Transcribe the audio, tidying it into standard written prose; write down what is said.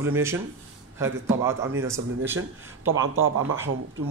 Sublimation، هذه الطابعات عاملينها sublimation، طبعا طابعه معهم.